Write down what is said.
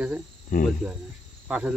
বলতে পারে না। পাশে।